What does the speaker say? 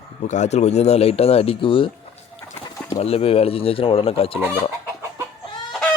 இப்போ காய்ச்சல் கொஞ்சம் தான் லைட்டாக தான் அடிக்குது. மல்ல போய் வேலை செஞ்சாச்சுன்னா உடனே காய்ச்சல் வந்துடும்.